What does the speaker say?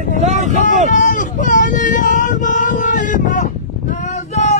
لا خبر.